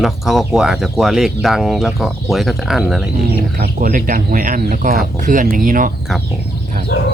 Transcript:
เนาะเขาก็กลัวอาจจะกลัวเลขดังแล้วก็หวยก็จะอั้นอะไรอย่างเงี้ย ครับกลัวเลขดังหวยอั้นแล้วก็ ครับผม เคลื่อนอย่างนี้เนาะ ครับผม ครับ